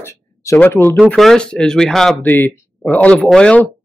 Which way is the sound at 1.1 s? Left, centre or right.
Centre.